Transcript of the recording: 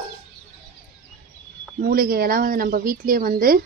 மூலிகையெல்லாம் வந்து நம்ம வீட்டிலேயே வந்து.